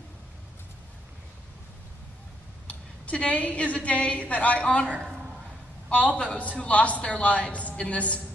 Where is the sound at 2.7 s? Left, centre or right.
Left.